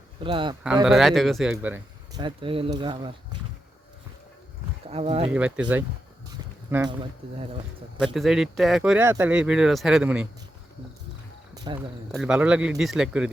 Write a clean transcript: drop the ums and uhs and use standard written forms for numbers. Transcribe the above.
পুরা। আন্ধারে রাইতে গেছে একবারে। রাত হয়ে গেল গা আবার। আবার দেখি বাড়তে যাই না। বাড়তে যাই রে বাচ্চা। বাড়তে যাই, এডিটটা করে তাহলে এই ভিডিওটা ছেড়ে দেবো নি। তাহলে ভালো লাগলে ডিসলাইক করে।